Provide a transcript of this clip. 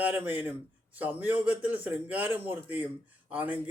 ശൃംഗാരമയനും സംയോഗത്തിൽ ശൃംഗാരമൂർത്തിയും ആണെങ്കിൽ.